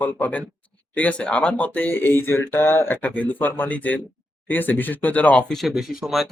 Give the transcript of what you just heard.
ফল পাবেন। ঠিক আছে? আমার মতে এই জেলটা একটা value for money jail. ঠিক আছে? বিশেষ করে যারা অফিসে বেশি সময়।